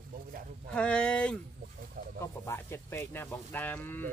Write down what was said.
ហេងកុំពិបាកចិត្តពេកណាបងដាំ។